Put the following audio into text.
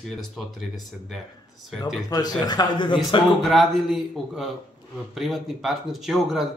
139 svetiljki. Dobro, pa se, hajde da Mi smo ugradili, privatni partner će ugraditi.